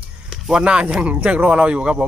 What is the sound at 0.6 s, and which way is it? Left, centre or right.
Speech, centre.